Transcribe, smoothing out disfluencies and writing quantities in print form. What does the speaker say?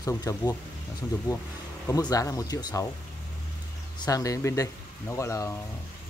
Sông Trầm Vuông, sông Trầm Vuông có mức giá là 1,6 triệu. Sang đến bên đây nó gọi là.